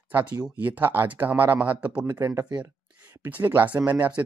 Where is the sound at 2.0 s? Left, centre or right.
Right.